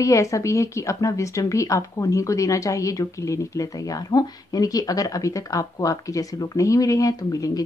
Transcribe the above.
ये ऐसा भी है कि अपना विजडम भी आपको उन्हीं को देना चाहिए जो कि लेने के लिए तैयार हों, यानी कि अगर अभी तक आपको आपके जैसे लोग नहीं मिले हैं तो मिलेंगे।